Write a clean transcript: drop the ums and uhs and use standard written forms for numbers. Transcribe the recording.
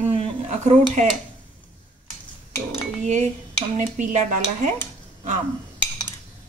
अखरोट है। तो ये हमने पीला डाला है आम।